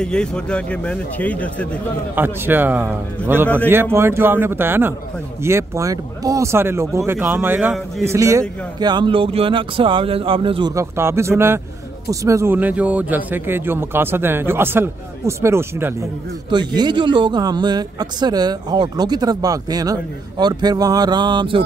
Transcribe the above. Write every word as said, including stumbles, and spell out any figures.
यही सोचा कि मैंने छह ही जलसे देखे। अच्छा, ये पॉइंट जो आपने बताया ना, ये पॉइंट बहुत सारे लोगों के काम आएगा, इसलिए कि हम लोग जो है ना अक्सर आप, आपने हुज़ूर का खिताब भी सुना है, उसमें हुज़ूर ने जो जलसे के जो मकासद हैं, जो असल, उस पर रोशनी डाली है। तो ये जो लोग हम अक्सर होटलों की तरफ भागते हैं ना, और फिर वहाँ आराम से।